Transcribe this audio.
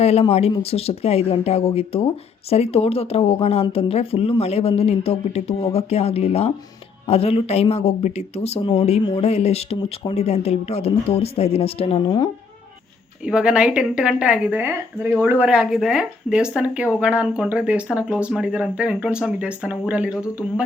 ಎಲ್ಲ ಮಾಡಿ ಮುಗಿಸೋಷ್ಟೊತ್ತಿಗೆ 5 ಗಂಟೆ ಆಗೋಗಿತ್ತು. ಸರಿ, ತೋಟದ ಹತ್ರ ಹೋಗೋಣ ಅಂತಂದರೆ ಫುಲ್ಲು ಮಳೆ ಬಂದು ನಿಂತೋಗ್ಬಿಟ್ಟಿತ್ತು, ಹೋಗೋಕ್ಕೆ ಆಗಲಿಲ್ಲ. ಅದರಲ್ಲೂ ಟೈಮ್ ಆಗೋಗ್ಬಿಟ್ಟಿತ್ತು. ಸೊ ನೋಡಿ, ಮೋಡ ಎಲ್ಲ ಎಷ್ಟು ಮುಚ್ಕೊಂಡಿದೆ ಅಂತ ಹೇಳ್ಬಿಟ್ಟು ಅದನ್ನು ತೋರಿಸ್ತಾ ಇದ್ದೀನಿ ಅಷ್ಟೇ ನಾನು. ಇವಾಗ ನೈಟ್ 8 ಗಂಟೆ ಆಗಿದೆ, ಅಂದರೆ 7:30 ಆಗಿದೆ. ದೇವಸ್ಥಾನಕ್ಕೆ ಹೋಗೋಣ ಅಂದ್ಕೊಂಡ್ರೆ ದೇವಸ್ಥಾನ ಕ್ಲೋಸ್ ಮಾಡಿದಾರಂತೆ. ವೆಂಕಟರಮಣ ಸ್ವಾಮಿ ದೇವಸ್ಥಾನ ಊರಲ್ಲಿರೋದು ತುಂಬ.